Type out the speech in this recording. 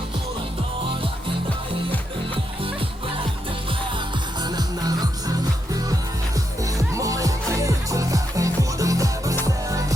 (no speech)